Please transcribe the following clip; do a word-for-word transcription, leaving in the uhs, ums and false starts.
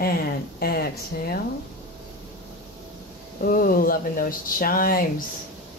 And exhale. Ooh, loving those chimes.